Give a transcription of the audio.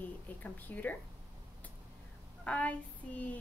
A computer. I see